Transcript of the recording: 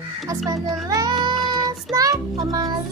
I spent the last night on my